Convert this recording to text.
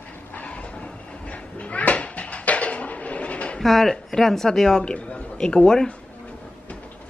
Här rensade jag igår.